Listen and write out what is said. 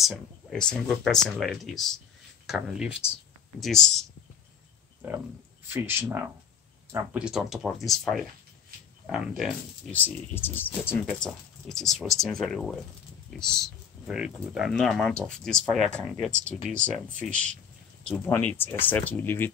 A single person like this can lift this fish now and put it on top of this fire, and then you see it is getting better. It is roasting very well. It's very good, and no amount of this fire can get to this fish to burn it, except we leave it.